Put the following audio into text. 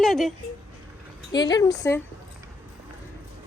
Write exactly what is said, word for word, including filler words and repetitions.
Hadi. Gelir misin?